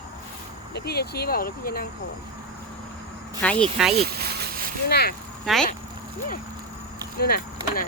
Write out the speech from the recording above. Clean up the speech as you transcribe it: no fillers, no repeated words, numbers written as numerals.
เดี๋ยวพี่จะชี้บอกแล้วพี่จะนั่งถอน หาอีกหาอีก นู่นน่ะ ไหน นู่นน่ะนู่นน่ะ.